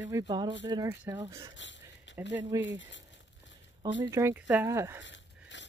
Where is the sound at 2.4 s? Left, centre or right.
Centre.